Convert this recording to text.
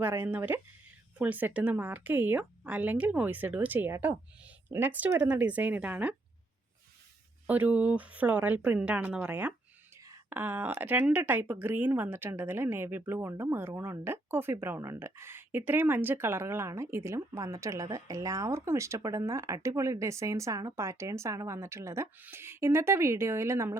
പറയുന്നവർ full സെറ്റെന്ന് mark ചെയ്യുകയോ അല്ലെങ്കിൽ വോയിസ് ഇടുകയോ ചെയ്യാം കേട്ടോ. നെക്സ്റ്റ് വരുന്ന ഡിസൈൻ ഇതാണ്. ഒരു ഫ്ലോറൽ പ്രിന്റാണെന്ന് പറയാം. രണ്ട് ടൈപ്പ് ഗ്രീൻ വന്നിട്ടുണ്ട് ഇതിൽ. നേവി ബ്ലൂ ഉണ്ട്, മെറൂൺ ഉണ്ട്, കോഫി ബ്രൗൺ ഉണ്ട്. ഇത്രയും 5 കളറുകളാണ് ഇതിലും വന്നിട്ടുള്ളത്. എല്ലാവർക്കും ഇഷ്ടപ്പെടുന്ന അടിപൊളി ഡിസൈൻസാണ്, പാറ്റേൺസാണ് വന്നിട്ടുള്ളത്. ഇന്നത്തെ വീഡിയോയിൽ നമ്മൾ